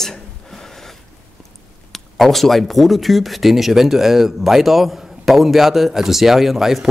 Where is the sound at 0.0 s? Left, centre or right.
Centre.